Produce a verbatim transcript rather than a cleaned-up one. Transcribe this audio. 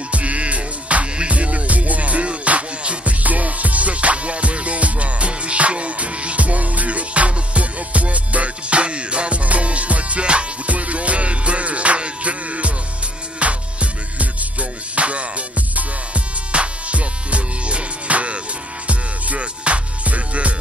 Yeah, we in it for a meal ticket to be gold successful. I don't know to prove a show. Usual hit up on the front, up front, back to back. I don't know, it's like that. With the gang bangers hang yeah. And the hits don't stop. Sucker, yeah. Check it. Hey, Dad.